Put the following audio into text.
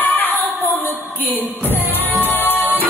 I wanna get down.